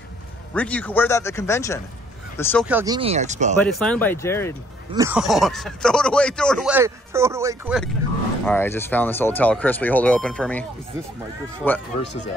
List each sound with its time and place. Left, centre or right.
0.6 s speech: centre
2.6 s speech: centre
3.6 s speech: centre
4.9 s speech: centre
8.5 s speech: centre
11.6 s speech: centre